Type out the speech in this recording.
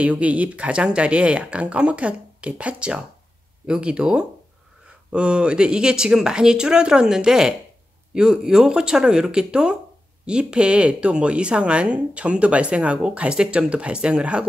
여기 잎 가장자리에 약간 까맣게 탔죠. 여기도. 근데 이게 지금 많이 줄어들었는데 요거처럼 이렇게 또 잎에 또 뭐 이상한 점도 발생하고 갈색점도 발생을 하고.